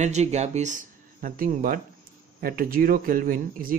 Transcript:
Energy gap is nothing but at 0 Kelvin is.